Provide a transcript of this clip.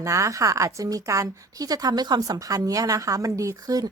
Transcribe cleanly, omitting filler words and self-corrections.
นะค่ะ อาจจะมีการที่จะทำให้ความสัมพันธ์นี้นะคะ มันดีขึ้น